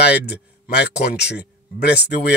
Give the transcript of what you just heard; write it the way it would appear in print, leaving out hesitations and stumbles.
Guide my country. Bless the way.